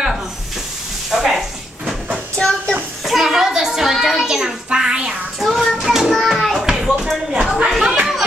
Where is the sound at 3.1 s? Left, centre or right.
Centre.